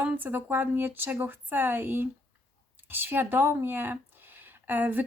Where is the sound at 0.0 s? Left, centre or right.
Right.